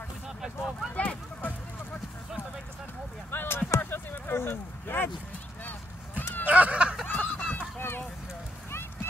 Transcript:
Dead. Milo, my power chesting, my power chesting. Dead.